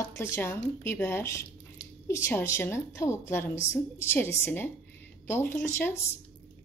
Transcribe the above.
Patlıcan, biber iç harcını tavuklarımızın içerisine dolduracağız.